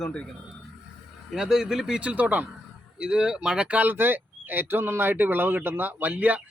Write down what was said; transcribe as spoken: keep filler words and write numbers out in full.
ചെയ്തുകൊണ്ടിരിക്കുന്നത്. ഇതിനകത്ത് ഇതിൽ പീച്ചിൽ തോട്ടാണ്. ഇത് മഴക്കാലത്തെ ഏറ്റവും നന്നായിട്ട് വിളവ് കിട്ടുന്ന വലിയ.